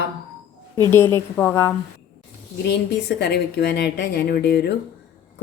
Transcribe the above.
വീഡിയോയിലേക്ക് പോകാം. Green peas കറി വയ്ക്കുവാനായിട്ട് ഞാനിവിടെ ഒരു